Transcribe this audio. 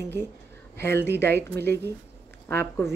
Healthy diet मिलेगी आपको।